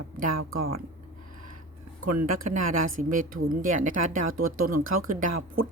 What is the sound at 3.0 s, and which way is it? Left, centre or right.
Speech, right.